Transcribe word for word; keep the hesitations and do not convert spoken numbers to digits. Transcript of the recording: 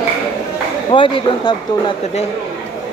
Why they don't have tuna today?